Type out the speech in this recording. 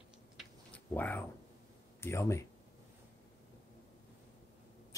Wow. Yummy.